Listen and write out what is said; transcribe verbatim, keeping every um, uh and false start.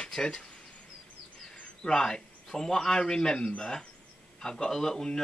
Right, from what I remember, I've got a little note.